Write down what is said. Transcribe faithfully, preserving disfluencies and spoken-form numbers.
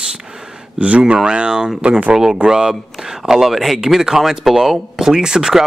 Zooming around, looking for a little grub. I love it. Hey, give me the comments below. Please subscribe.